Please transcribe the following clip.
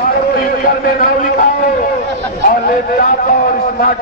करो, इंटर में नाम लिखाओ और लैपटॉप और स्मार्ट।